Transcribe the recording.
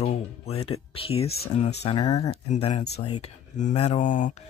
Little wood piece in the center, and then it's like metal.